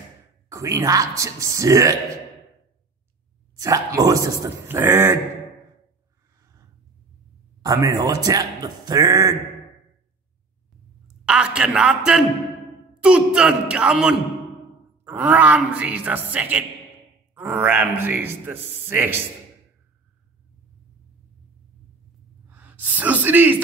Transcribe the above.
Queen Hatshepsut, Thutmosis the Third, Amenhotep the Third, Akhenaten, Tutankhamun, Ramses the Second, Ramses the Sixth, Susenyos.